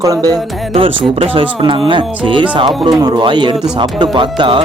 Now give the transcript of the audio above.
குழம்பு ஒரு சூப்பராக சர்வீஸ் பண்ணாங்க. சரி சாப்பிடுவோம்னு ஒரு வாய் எடுத்து சாப்பிட்டு பார்த்தா.